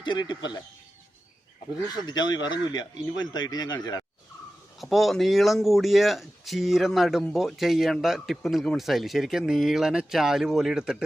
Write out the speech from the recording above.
ചെറിയ ടിപ്പല്ലേ? അപ്പോൾ ഇത് ശ്രദ്ധിച്ചാൽ മതി, വേറെ ഒന്നുമില്ല. ഇനി വലുതായിട്ട് ഞാൻ കാണിച്ചു തരാം. അപ്പോൾ നീളം കൂടിയ ചീര നടുമ്പോൾ ചെയ്യേണ്ട ടിപ്പ് നിങ്ങൾക്ക് മനസ്സിലായില്ലേ? ശരിക്കും നീളനെ ചാല് പോലെ എടുത്തിട്ട്.